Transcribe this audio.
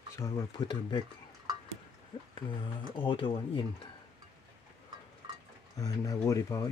So I will put the back older one in. And I worry about.